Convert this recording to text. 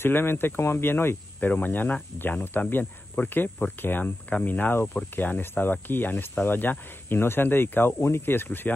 Posiblemente coman bien hoy, pero mañana ya no tan bien. ¿Por qué? Porque han caminado, porque han estado aquí, han estado allá y no se han dedicado única y exclusivamente.